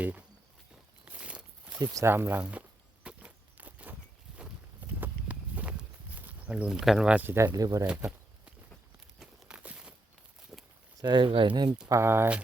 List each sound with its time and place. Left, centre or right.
0.0 s speech: right
1.0 s walk: centre
2.0 s speech: right
2.4 s walk: centre
4.9 s walk: right
6.1 s a sound: right
6.5 s speech: centre
7.1 s speech: right
7.5 s speech: right
9.1 s a sound: centre
11.0 s speech: right
11.9 s speech: right